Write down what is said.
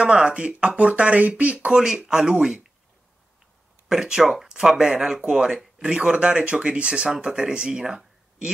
Chiamati a portare i piccoli a Lui. Perciò fa bene al cuore ricordare ciò che disse Santa Teresina.